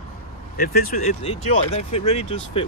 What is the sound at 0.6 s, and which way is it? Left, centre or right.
Speech, left.